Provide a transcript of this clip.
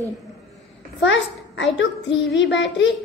First, I took 3V battery.